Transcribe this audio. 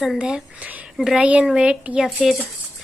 पसंद है, dry and wait या फिर।